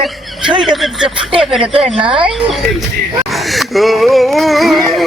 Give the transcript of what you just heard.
ছুঁই ঢুকে দিচ্ছে ফুটে করে তো নাই।